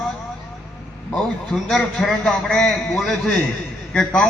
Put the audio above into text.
બહુ સુંદર સરસ આપણે બોલે છે કે.